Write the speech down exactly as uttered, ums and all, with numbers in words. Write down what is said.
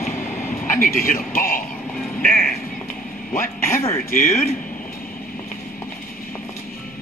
I need to hit a bar. Now. Whatever, dude.